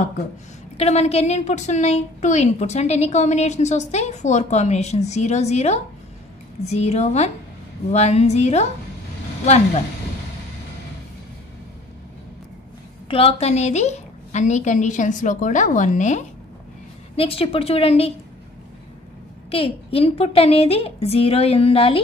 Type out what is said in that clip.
ఇక్కడ మనకి ఎన్ని ఇన్పుట్స్ ఉన్నాయి? 2 ఇన్పుట్స్. అంటే ఎన్ని కాంబినేషన్స్ వస్తాయి? 4 combinations. 0 0 0 1 1 0 1 1. Clock అనేది అన్ని కండిషన్స్లో కూడా 1. నెక్స్ట్ ఇప్పుడు చూడండి, ఓకే, ఇన్పుట్ అనేది 0 ఉండాలి.